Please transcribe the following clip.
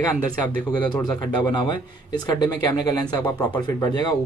अंदर से आप देखोगे तो थोड़ा सा खड्डा बना हुआ है, इस खड्डे में कैमरे का लेंस आपका प्रॉपर फिट बैठ जाएगा।